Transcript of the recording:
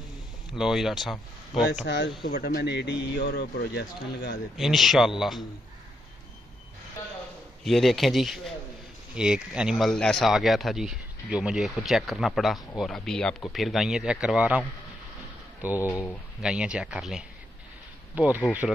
लो जी doctor साहब। बस आज को vitamin AD और प्रोजेस्टन लगा देते हैं। इंशाअल्लाह। ये देखें जी, एक एनिमल ऐसा आ गया था जी जो मुझे खुद चेक करना पड़ा और अभी आपको फिर गायें चेक करवा रहा हूँ, तो गायें चेक कर लें, बहुत खूबसूरत।